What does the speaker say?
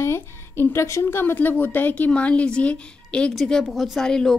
है। इंटरेक्शन का मतलब होता है कि मान लीजिए एक जगह बहुत सारे लोग।